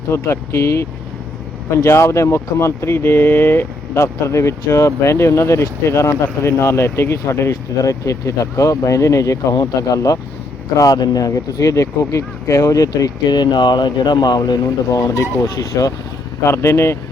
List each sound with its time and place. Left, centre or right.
0.1 s speech: left
7.8 s speech: left
9.6 s speech: left
10.8 s speech: left
13.2 s speech: left
14.8 s speech: left
16.4 s speech: left